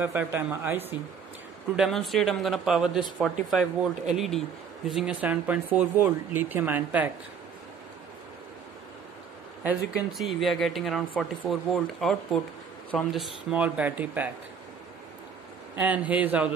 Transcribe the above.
5 timer IC. To demonstrate, I'm gonna power this 45 volt LED using a 7.4 volt lithium ion pack. As you can see, we are getting around 44 volt output from this small battery pack. And here's how the